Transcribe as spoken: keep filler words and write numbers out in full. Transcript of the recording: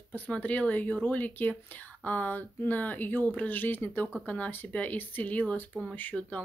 Посмотрела ее ролики, а, на ее образ жизни, то, как она себя исцелила с помощью там.